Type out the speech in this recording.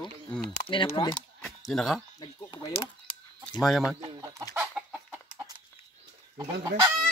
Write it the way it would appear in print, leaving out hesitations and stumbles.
Hindi na ko be. Di na ka? Nagko ko kayo. Maya man.